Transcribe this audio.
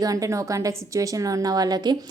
అంటే no contact సిచ్యువేషన్లో ఉన్న వాళ్ళకి.